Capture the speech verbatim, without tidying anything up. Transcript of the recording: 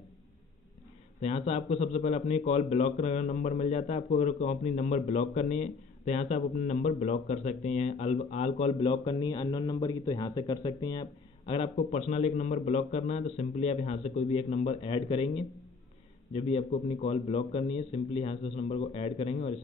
तो यहाँ से आपको सबसे पहले अपनी कॉल ब्लॉक करने का नंबर मिल जाता है। आपको अगर अपनी नंबर ब्लॉक करनी है तो यहाँ से आप अपना नंबर ब्लॉक कर सकते हैं। All call block करनी है अननोन नंबर की तो यहाँ से कर सकते हैं आप। अगर आपको पर्सनल एक नंबर ब्लॉक करना है तो सिंपली आप यहाँ से कोई भी एक नंबर ऐड करेंगे। जब भी आपको अपनी कॉल ब्लॉक करनी है सिंपली यहाँ से उस नंबर को ऐड करेंगे और।